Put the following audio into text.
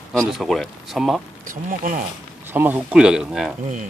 何ですかこれ、サンマ？サンマかな。サンマそっくりだけどね。うん。